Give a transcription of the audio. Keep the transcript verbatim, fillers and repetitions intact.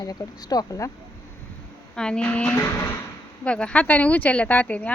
माझ्याकडे स्टॉकला. आणि बघा, हाताने उचलल्यात आत्याने.